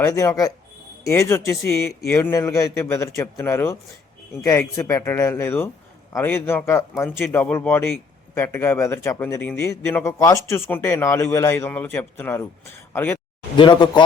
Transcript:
అలాగే దీని ఒక ఏజ్ వచ్చేసి 7 నెలలుగా అయితే బెదర్ చెప్తున్నారు. ఇంకా ఎగ్స్ పెట్టడం లేదు. అలాగే దీని ఒక మంచి డబుల్ బాడీ పెట్టగా బెదర్ చెప్పడం జరిగింది. దీని ఒక కాస్ట్ చూసుకుంటే 4500 చెప్తున్నారు. అలాగే దీని ఒక